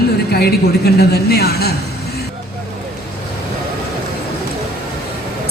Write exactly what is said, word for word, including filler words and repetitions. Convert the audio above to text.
നല്ലൊരു കൈയടി കൊടുക്കേണ്ടത് തന്നെയാണ്.